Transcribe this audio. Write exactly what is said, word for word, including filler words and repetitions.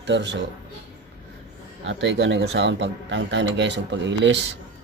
So ato ikaw na saon pagtangtang ni guys ug pag-ilis.